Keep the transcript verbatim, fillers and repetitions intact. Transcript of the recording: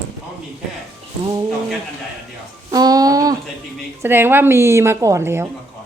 เพราะมีแค่ อ๋อ เตาแก๊สอันใหญ่อันเดียว อ๋อ มาใช้ปิกนิก แสดงว่ามีมาก่อนแล้ว มีมาก่อน